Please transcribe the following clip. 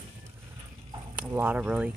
A lot of really